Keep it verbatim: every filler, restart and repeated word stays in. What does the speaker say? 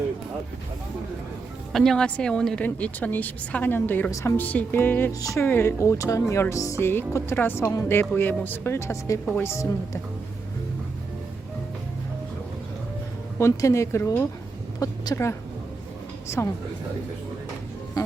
안녕하세요. 오늘은 이천이십사 년도 일월 삼십 일 수요일 오전 열 시 코트라성 내부의 모습을 자세히 보고 있습니다. 몬테네그로 포트라 성.